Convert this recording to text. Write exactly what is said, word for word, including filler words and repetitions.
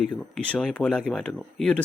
ഈശോയെ പോലാക്കി മാറ്റുന്നു. ഈ ഒരു.